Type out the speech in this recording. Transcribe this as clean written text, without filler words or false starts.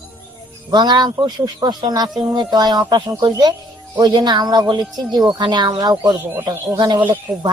গঙ্গারামপুর সুস্পর্শ নার্সিংহোমে তো অপারেশন করবে, ওই জন্য আমরা বলেছি যে ওখানে আমরাও করব। ওটা ওখানে বলে খুব।